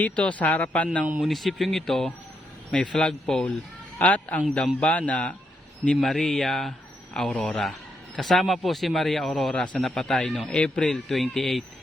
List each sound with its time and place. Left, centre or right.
0.0 s speech: centre
1.2 s speech: centre
3.9 s a man's voice: centre
6.0 s speech: centre